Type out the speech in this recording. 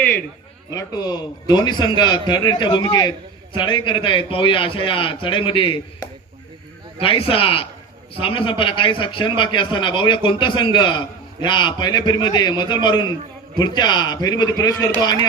मला वाटतो दोन्ही संघ थर्ड रेडच्या भूमिकेत चढाई करत आहेत. पाहूया अशा या चढाईमध्ये काहीसा सामना संपायला काहीसा क्षण बाकी असताना पाहूया कोणता संघ या पहिल्या फेरीमध्ये मजल मारून पुढच्या फेरीमध्ये प्रवेश करतो आणि.